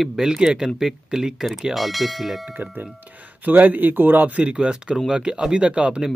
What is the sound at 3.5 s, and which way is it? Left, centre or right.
Speech, right.